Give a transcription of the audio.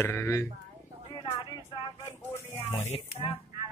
Dina diserahkeun Bunia. Menit.